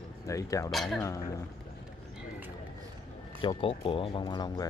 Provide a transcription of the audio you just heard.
Để chào đón cho cốt của Văn Long về.